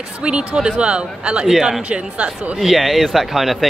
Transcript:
Sweeney Todd as well, and like the dungeons, that sort of thing. Yeah, it is that kind of thing.